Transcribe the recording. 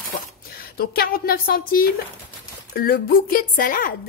Quoi. Donc 49 centimes, le bouquet de salade.